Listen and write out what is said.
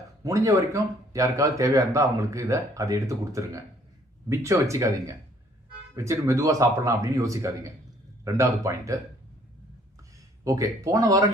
முடிஞ்ச வரைக்கும் யாருக்காவது தேவையாக இருந்தால் அவங்களுக்கு அதை எடுத்து கொடுத்துருங்க. மிச்சம் வச்சுக்காதீங்க. வச்சுட்டு மெதுவாக சாப்பிடலாம் அப்படின்னு யோசிக்காதீங்க. ரெண்டாவது பாயிண்ட்டு. ஓகே, போன வாரம்.